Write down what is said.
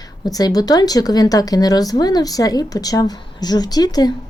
Оцей бутончик, він так і не розвинувся і почав жовтіти.